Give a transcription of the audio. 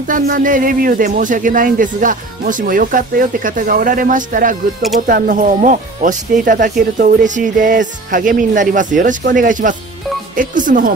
単なね、レビューで申し訳ないんですが、もしも良かったよって方がおられましたら、グッドボタンの方も押していただけると嬉しいです。励みになります。よろしくお願いします。X の方。